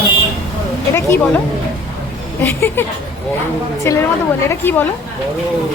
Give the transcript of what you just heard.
এটা কি বলো? ছেলের মতো বলে, এটা কি বলো?